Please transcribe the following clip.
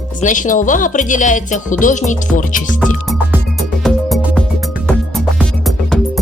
Значна увага приділяється художній творчості.